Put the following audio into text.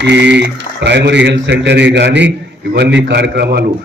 ఈ primary health సెంటరే కానీ ఇవన్నీ కార్యక్రమాలు.